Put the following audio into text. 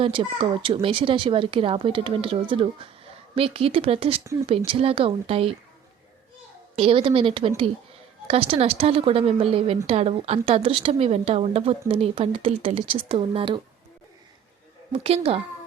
అని చెప్పుకోవచ్చు. మేషరాశి వారికి రాబోయేటటువంటి రోజులు మీ కీర్తి ప్రతిష్టను పెంచేలాగా ఉంటాయి. ఏ విధమైనటువంటి కష్ట నష్టాలు కూడా మిమ్మల్ని వెంటాడవు. అంత అదృష్టం మీ వెంట ఉండబోతుందని పండితులు తెలియచేస్తూ ఉన్నారు. ముఖ్యంగా